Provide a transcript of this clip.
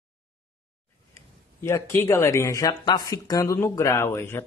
E aqui, galerinha, já tá ficando no grau, já.